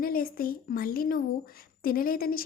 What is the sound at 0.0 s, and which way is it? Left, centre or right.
Speech, left.